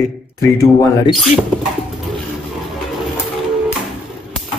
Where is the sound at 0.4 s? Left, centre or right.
Centre.